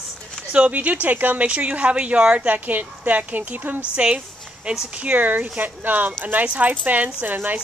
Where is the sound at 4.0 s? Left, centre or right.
Right.